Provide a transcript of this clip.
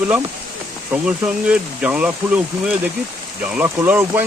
পেলাম। সঙ্গে সঙ্গে জানলা খুলে উঁকি মেরে দেখি, জানলা খোলার উপায়।